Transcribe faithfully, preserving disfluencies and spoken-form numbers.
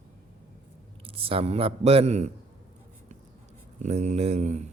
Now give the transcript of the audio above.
สำหรับเบิ้ล หนึ่งหนึ่ง